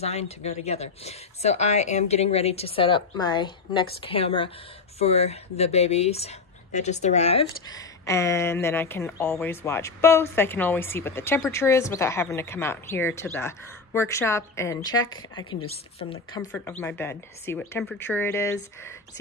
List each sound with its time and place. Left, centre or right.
0.0 s a woman's voice: left
16.8 s speech: centre